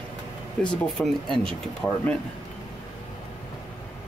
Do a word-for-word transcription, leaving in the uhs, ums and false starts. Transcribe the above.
Visible from the engine compartment.